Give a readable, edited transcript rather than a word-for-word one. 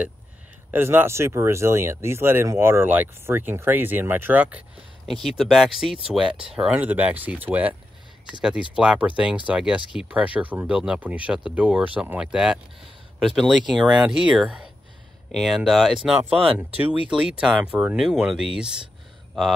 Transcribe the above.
That is not super resilient. These let in water like freaking crazy in my truck and keep the back seats wet, or under the back seats wet. It's got these flapper things to, I guess, keep pressure from building up when you shut the door or something like that. But it's been leaking around here, and it's not fun. 2-week lead time for a new one of these.